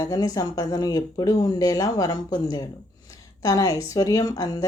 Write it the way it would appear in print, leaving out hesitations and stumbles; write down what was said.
తరగని సంపదను ఎప్పుడూ ఉండేలా వరం పొందాడు. తన ఐశ్వర్యం అందరి.